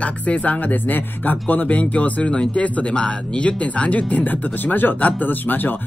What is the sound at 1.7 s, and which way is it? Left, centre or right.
Speech, left.